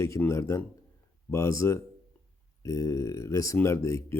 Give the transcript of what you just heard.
Çekimlerden bazı resimler de ekliyorum.